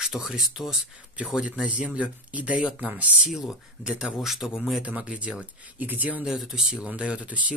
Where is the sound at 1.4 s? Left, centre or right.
Right.